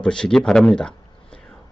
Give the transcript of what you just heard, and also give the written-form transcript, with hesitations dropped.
보시기 바랍니다.